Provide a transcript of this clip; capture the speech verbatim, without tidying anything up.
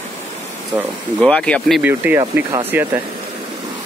तो गोवा की अपनी ब्यूटी है, अपनी खासियत है।